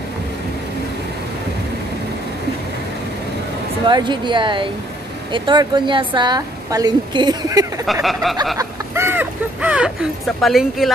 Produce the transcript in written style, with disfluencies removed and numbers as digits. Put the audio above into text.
Si Margie di ay. I-tour ko niya sa palengke. Sa palengke.